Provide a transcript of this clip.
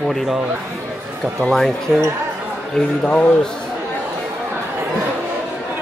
$40. Got the Lion King, $80.